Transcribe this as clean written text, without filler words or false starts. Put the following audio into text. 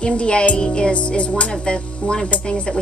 MDA is one of the things that we